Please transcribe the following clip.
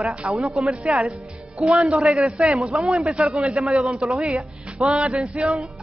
A unos comerciales. Cuando regresemos, vamos a empezar con el tema de odontología. Pongan atención.